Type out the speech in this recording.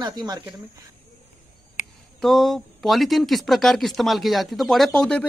आती है मार्केट में। तो पॉलीथीन किस प्रकार की इस्तेमाल की जाती है? तो बड़े पौधे पे।